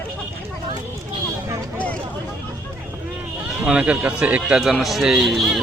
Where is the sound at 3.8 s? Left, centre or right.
Centre.